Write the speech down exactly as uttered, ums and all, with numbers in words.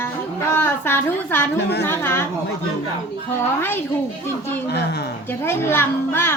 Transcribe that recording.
ก็สาธุสาธุนะคะ ไม่ถึง ขอให้ถูกจริงๆเถอะจะได้ลำบ้าง